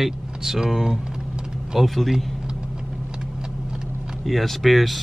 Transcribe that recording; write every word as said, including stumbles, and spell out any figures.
So hopefully he has spares.